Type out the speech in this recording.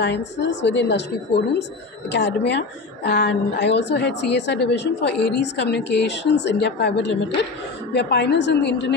Alliances with industry forums, academia, and I also head CSR division for Aries Communications India Private Limited. We are pioneers in the internet.